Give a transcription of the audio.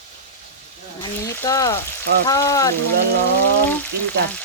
อันนี้ก็ทอดหมู ร้อนๆกินกับ